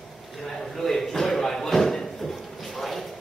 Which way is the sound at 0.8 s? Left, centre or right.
Centre.